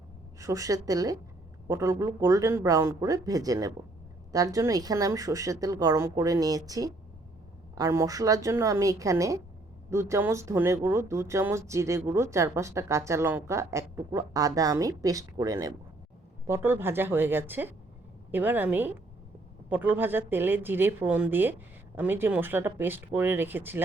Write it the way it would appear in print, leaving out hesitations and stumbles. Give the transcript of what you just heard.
সর্ষের তেলে পটলগুলো গোল্ডেন ব্রাউন করে ভেজে নেব। তার জন্য এখানে আমি সর্ষের তেল গরম করে নিয়েছি। আর মশলার জন্য আমি এখানে 2 চামচ ধনে গুঁড়ো, 2 চামচ জিরে গুঁড়ো, 4-5টা কাঁচা লঙ্কা, এক টুকরো আদা আমি পেস্ট করে নেব। পটল ভাজা হয়ে গেছে। এবার আমি পটল ভাজা তেলে জিরে ফোড়ন দিয়ে আমি যে মশলাটা পেস্ট করে রেখেছিলাম।